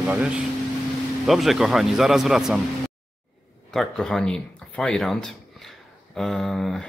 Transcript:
Wiesz? Dobrze, kochani, zaraz wracam. Tak, kochani, fajrant.